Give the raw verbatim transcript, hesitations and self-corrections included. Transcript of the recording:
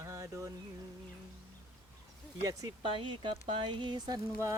ดน อยากสิไปก็ไปสันว่า